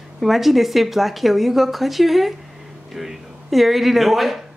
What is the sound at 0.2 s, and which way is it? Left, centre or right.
A man's voice, centre.